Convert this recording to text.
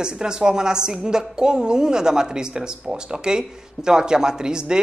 Se transforma na segunda coluna da matriz transposta, ok? Então aqui a matriz D.